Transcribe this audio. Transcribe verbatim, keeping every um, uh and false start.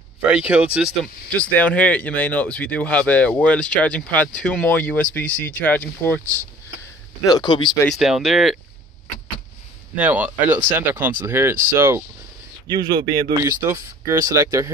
Very cool system. Just down here you may notice we do have a wireless charging pad, two more U S B C charging ports, little cubby space down there. Now our little center console here, so usual B M W stuff, gear selector.